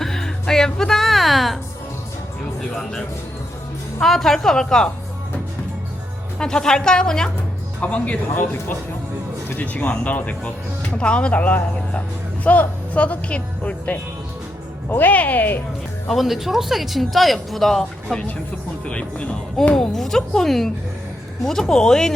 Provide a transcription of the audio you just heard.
아, 예쁘다. 이것도 이거 안 달고. 아, 달까 말까? 아, 다 달까요, 그냥? 하반기에 달아도 될 것 같아요. 굳이 지금 안 달아도 될 것 같아요. 그럼 다음에 달라야겠다. 서드킵 올 때. 오케이. 아, 근데 초록색이 진짜 예쁘다. 우리 챔스 폰트가 이쁘게 나와. 어, 무조건, 무조건 어웨이.